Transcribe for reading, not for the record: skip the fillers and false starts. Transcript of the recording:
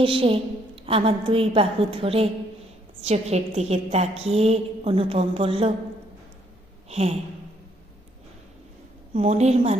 এসে আমার দুই বাহু ধরে চোখের দিকে তাকিয়ে অনুপম বলল, হ্যাঁ, মনের।